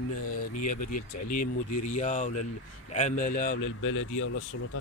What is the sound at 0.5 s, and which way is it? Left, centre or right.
Speech, left.